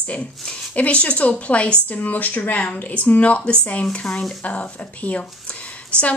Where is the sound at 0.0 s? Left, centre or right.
Left.